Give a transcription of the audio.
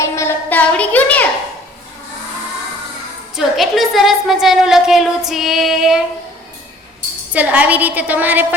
લાઈનમાં લખતા આવડી ગયું ને? જો, કેટલું સરસ મજાનું લખેલું છે. ચલો, આવી રીતે તમારે પણ.